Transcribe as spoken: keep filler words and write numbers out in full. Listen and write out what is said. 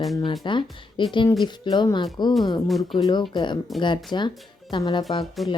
అనమాట. రిటర్న్ గిఫ్ట్లో మాకు మురుకులు, గర్జ, తమలపాకు.